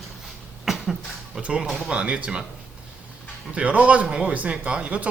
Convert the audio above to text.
뭐 좋은 방법은 아니겠지만 아무튼 여러 가지 방법이 있으니까 이것저것.